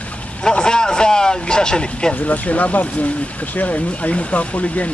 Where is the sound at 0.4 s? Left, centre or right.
Centre.